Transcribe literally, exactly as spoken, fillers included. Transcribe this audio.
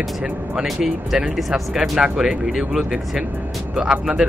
দেখছেন, অনেকেই চ্যানেলটি সাবস্ক্রাইব না করে ভিডিওগুলো দেখছেন। তো আপনাদের